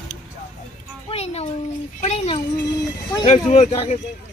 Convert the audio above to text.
করে নাও, করে নাও, করে নাও।